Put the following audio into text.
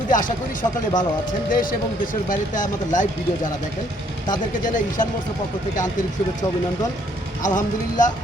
আশা করি সকলে ভালো আছেন। দেশ এবং দেশের বাইরেতে আমাদের লাইভ ভিডিও যারা দেখেন তাদেরকে জানাই ঈশান মোটরসের পক্ষ থেকে আন্তরিক শুভেচ্ছা অভিনন্দন। আলহামদুলিল্লাহ।